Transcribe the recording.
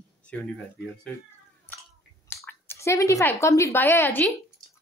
75 years. 75 complete भयो अझै।